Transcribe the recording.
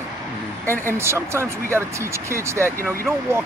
And sometimes we got to teach kids that, you know, you don't walk